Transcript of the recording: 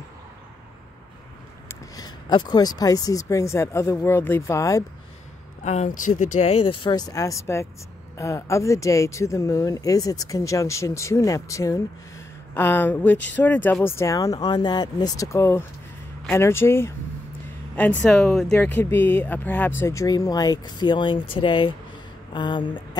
Of course, Pisces brings that otherworldly vibe to the day. The first aspect of the day to the moon is its conjunction to Neptune, which sort of doubles down on that mystical energy. And so there could be perhaps a dreamlike feeling today.